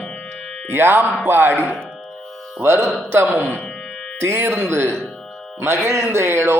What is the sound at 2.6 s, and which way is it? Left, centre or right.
Speech, right.